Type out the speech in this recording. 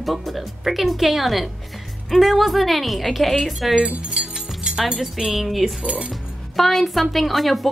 Book with a freaking key on it. And there wasn't any, okay? So I'm just being useful. Find something on your